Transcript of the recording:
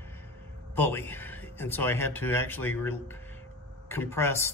pulley. And so I had to actually compress